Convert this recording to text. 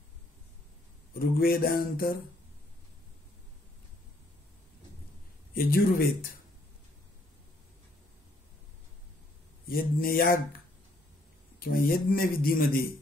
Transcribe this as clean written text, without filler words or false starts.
ऋग्वेदानंतर यजुर्वेद, यज्ञयाग किंवा यज्ञविधीमध्ये.